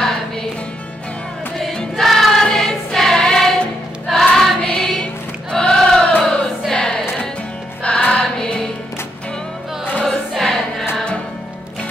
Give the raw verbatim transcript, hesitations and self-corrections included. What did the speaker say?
Me. Darling, darling, stand by me. Oh, stand by me. Oh, stand now.